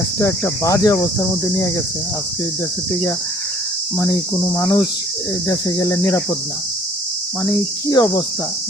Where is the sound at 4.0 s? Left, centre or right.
Left.